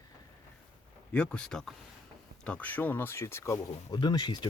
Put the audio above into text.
Якось так. Так, що у нас ще цікавого? 1,6.